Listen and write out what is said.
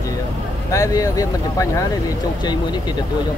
តែវាមិនជាបញ្ហាទេវាជោគជ័យមួយនេះគេទទួលយក។